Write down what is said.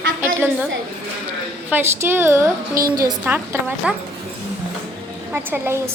ఎట్లుందో. ఫస్ట్ నేను చూస్తా, తర్వాత మా చెల్లె చూస్తా.